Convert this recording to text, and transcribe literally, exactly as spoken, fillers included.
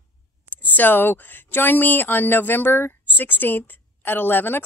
So join me on November sixteenth at eleven o'clock.